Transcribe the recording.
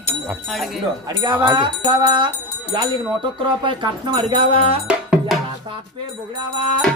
అడిగావా? ఇవాళ నీకు 101 రూపాయి కట్నం అడిగావా? ఇవాళ తాత పేరు పొగిడావా?